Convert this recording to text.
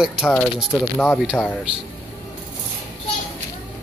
Slick tires instead of knobby tires.